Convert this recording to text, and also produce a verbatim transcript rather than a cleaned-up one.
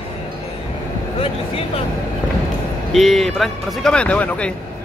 Franklin Silva. Y Fran- Francisco Méndez, bueno, ok.